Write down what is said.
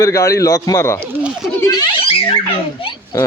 গাড়ি লক মারা।